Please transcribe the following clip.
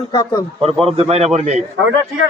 কাতল। পরে বরফ দিয়ে মাইরা পরে নেই। ওটা ঠিক।